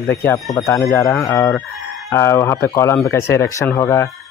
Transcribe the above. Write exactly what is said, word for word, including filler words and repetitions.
देखिए आपको बताने जा रहा हूँ। और वहाँ पे कॉलम पे कैसे इरेक्शन होगा।